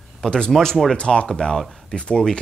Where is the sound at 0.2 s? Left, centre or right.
Centre.